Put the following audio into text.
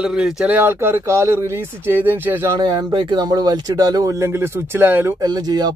ചില ആൾക്കാർ കാല് റിലീസ് ചെയ്തതിന് ശേഷമാണ് ഹാൻഡ് ബ്രേക്ക് നമ്മൾ വലിച്ചിട്ടാലും ഇല്ലെങ്കിൽ സ്വിച്ചിലായാലും എല്ലാം ചെയ്യുക.